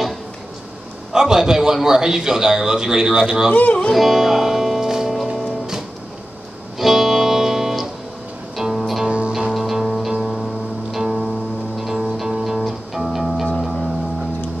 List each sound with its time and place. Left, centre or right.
1.1 s a man's voice: centre
3.9 s music: centre
6.8 s music: centre
9.0 s music: right
9.5 s music: centre